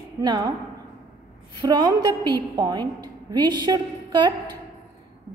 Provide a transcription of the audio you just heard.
Now from the P point we should cut.